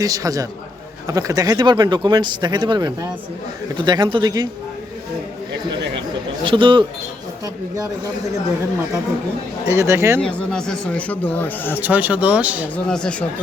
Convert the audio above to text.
30,000। আপনাকে দেখাইতে পারবেন? ডকুমেন্টস দেখাইতে পারবেন? একটু দেখান তো দেখি। শুধু একটা ফিগার এখান থেকে দেখেন, মাথা থেকে। এই যে দেখেন, একজন আছে 610, 610, একজন আছে।